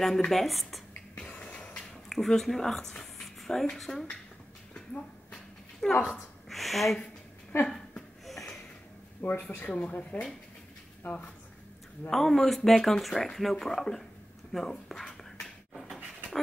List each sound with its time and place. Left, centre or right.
0.0 s speech: centre
1.3 s a sound: left
1.8 s speech: centre
5.8 s speech: centre
6.1 s a sound: centre
9.2 s speech: left
9.7 s speech: left
11.0 s speech: left
12.1 s speech: centre